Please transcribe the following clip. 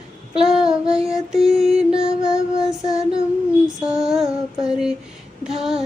प्लावयति नववसनं सा परिधाय।